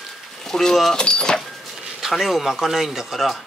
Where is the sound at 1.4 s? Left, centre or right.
Centre.